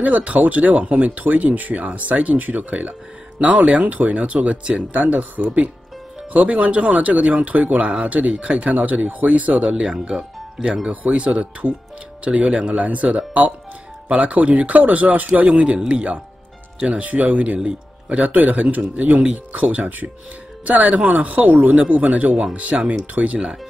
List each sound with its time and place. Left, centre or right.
0.0 s speech: right; by 10.9 s centre
10.9 s speech: right